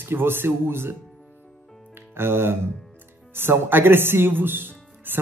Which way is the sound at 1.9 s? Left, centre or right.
Right.